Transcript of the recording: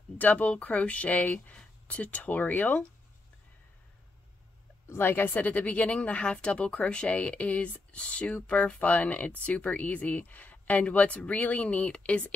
double crochet tutorial. Like I said at the beginning, the half double crochet is super fun. It's super easy. And what's really neat is